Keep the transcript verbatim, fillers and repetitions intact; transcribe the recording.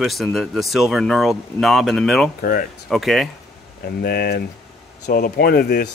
Twisting the, the silver knurled knob in the middle. Correct. Okay. And then, so the point of this